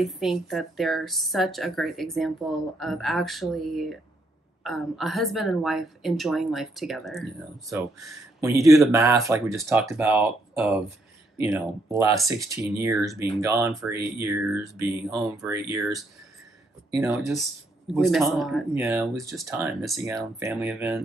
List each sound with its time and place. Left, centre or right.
0.0 s speech: centre